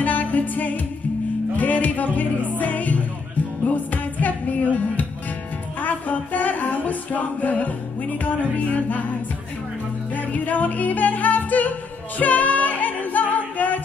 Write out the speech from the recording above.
I could take. Pity for pity's sake, most nights kept me awake. I thought that I was stronger. When you gonna realize that you don't even have to try any longer?